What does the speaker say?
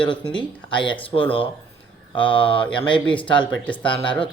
జరుగుతుంది. ఆ ఎక్స్పోలో MIB stall పెట్టిస్తా అన్నారు.